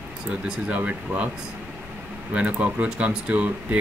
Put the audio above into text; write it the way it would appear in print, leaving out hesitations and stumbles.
So this is how it works. When a cockroach comes to take